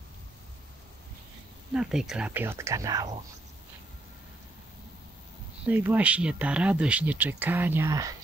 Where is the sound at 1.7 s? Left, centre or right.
Centre.